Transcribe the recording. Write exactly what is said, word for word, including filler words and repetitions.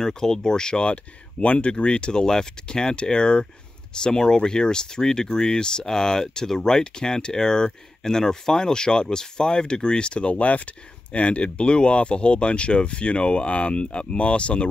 Cold bore shot, one degree to the left cant error. Somewhere over here is three degrees uh, to the right cant error. And then our final shot was five degrees to the left, and it blew off a whole bunch of, you know, um, moss on the